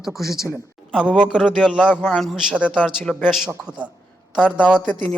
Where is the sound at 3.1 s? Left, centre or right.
Centre.